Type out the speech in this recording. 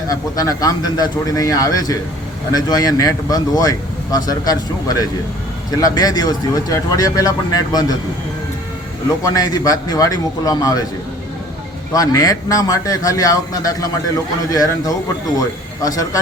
આ પોતાના કામ ધંધા છોડીને અહીંયા આવે છે અને જો અહીંયા નેટ બંધ હોય તો આ સરકાર શું કરે છે? છેલ્લા 2 દિવસથી, વચ્ચે અઠવાડિયા પહેલાં પણ નેટ બંધ હતું, લોકોને અહીંથી ભાતની વાડી મોકલવામાં આવે છે. તો આ નેટના માટે ખાલી આવકના દાખલા માટે લોકોને જો હેરાન થવું પડતું હોય તો આ સરકાર